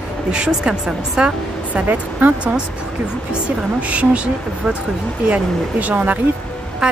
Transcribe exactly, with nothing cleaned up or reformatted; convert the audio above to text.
Des choses comme ça. Donc ça, ça va être intense pour que vous puissiez vraiment changer votre vie et aller mieux. Et j'en arrive à